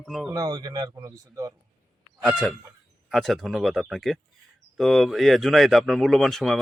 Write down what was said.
কোনো? না, ওইখানে আর কোনো কিছু দেওয়ার। আচ্ছা আচ্ছা, ধন্যবাদ আপনাকে। তো জুনাইদ, আপনার মূল্যবান সময়।